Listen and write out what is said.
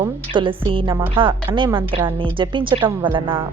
తులసి నమః అనే మంత్రాన్ని జపించటం వలన.